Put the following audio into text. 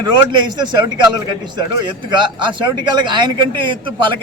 రోడ్లు వేయిస్తే సవిటి కాలువలు కట్టిస్తాడు ఎత్తుగా. ఆ సవిటి కాలువకి ఆయన కంటే ఎత్తు పలక.